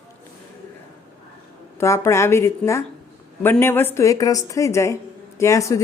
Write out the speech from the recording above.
તો આપણે આવી રીતના બંને વસ્તુ એકરસ થઈ જાય ત્યાં સુધી.